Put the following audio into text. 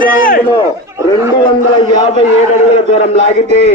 Round లో 257 అడుగుల దూరం లాగితే.